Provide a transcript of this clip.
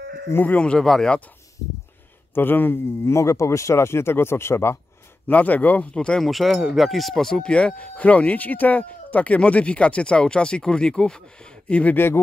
Mówią, że wariat, to że mogę powystrzelać nie tego, co trzeba. Dlatego tutaj muszę w jakiś sposób je chronić i te takie modyfikacje cały czas i kurników, i wybiegu.